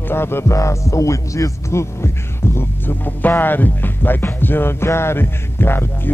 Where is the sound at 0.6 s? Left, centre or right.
Left.